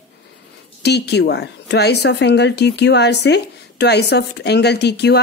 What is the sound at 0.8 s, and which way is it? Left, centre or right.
A woman's voice, left.